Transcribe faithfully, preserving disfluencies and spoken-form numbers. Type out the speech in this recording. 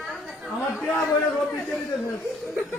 আমার টিয়া বলে সব দিতে দিতে।